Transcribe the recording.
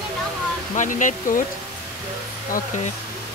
Meine nicht gut? Okay.